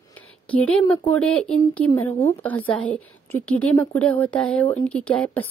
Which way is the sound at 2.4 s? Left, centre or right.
Centre.